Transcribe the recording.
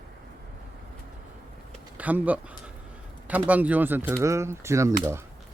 탐방지원센터를 지납니다.